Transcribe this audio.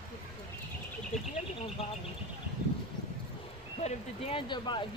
If the deer don't bother me. But if the deer don't bother, if